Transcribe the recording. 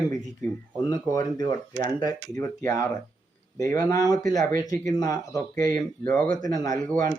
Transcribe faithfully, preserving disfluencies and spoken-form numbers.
വിധിക്കും. ഒന്ന് കൊരിന്ത്യർ രണ്ട് ഇരുപത്തിയാറ്. ദൈവനാമത്തിൽ അപേക്ഷിക്കുന്നതൊക്കെയും ലോകത്തിന് നൽകുവാൻ.